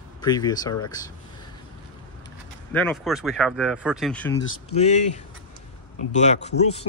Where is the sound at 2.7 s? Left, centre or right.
Centre.